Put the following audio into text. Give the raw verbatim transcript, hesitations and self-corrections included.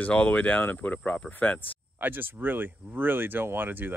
All the way down and put a proper fence. I just really, really don't want to do that.